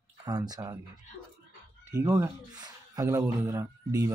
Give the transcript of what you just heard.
Answer आ गया, ठीक हो गया। अगला बोलो ज़रा डी।